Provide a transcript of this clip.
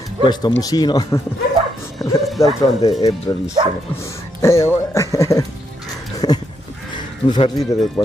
Questo musino d'altronde è bravissimo. Mi fa ridere.